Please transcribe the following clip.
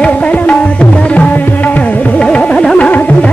बलमा।